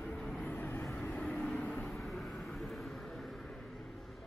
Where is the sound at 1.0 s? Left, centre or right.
Centre.